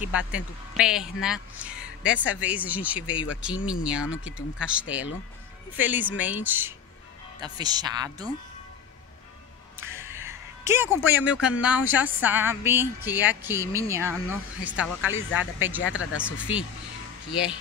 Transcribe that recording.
Batendo perna. Dessa vez a gente veio aqui em Mignano, que tem um castelo. Infelizmente, tá fechado. Quem acompanha meu canal já sabe que aqui em Mignano está localizada a pediatra da Sophie, que é